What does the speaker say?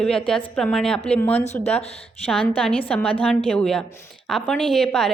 त्याचप्रमाणे आपले मनसुद्धा शांत आणि समाधान ठेवूया. आपण हे पारायण.